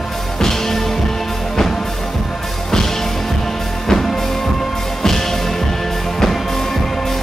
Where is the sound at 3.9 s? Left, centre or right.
Centre.